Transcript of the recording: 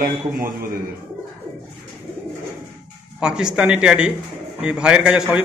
খুব মজবুত এদের। পাকিস্তানি ট্যাডি, এই ভাইয়ের কাছে সবই।